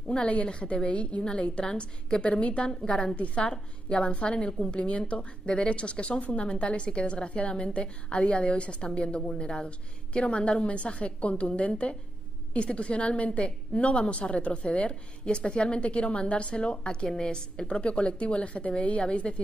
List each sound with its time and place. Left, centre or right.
0.2 s a woman's voice: left
17.6 s a woman's voice: left